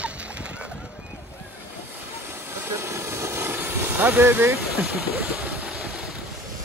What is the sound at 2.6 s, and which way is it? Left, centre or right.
Vehicle, right.